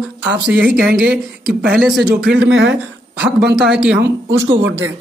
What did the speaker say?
आपसे यही कहेंगे कि पहले से जो फील्ड में है, हक बनता है कि हम उसको वोट दें।